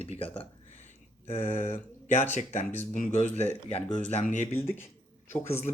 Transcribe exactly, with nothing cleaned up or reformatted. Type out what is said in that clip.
Biga'da. Ee, gerçekten biz bunu gözle yani gözlemleyebildik. Çok hızlı.